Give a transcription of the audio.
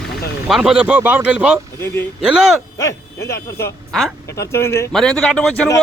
కొనపోతే పో, బాబు వెళ్ళిపో. వెళ్ళు. మరి ఎందుకు అడ్డం వచ్చా నువ్వు?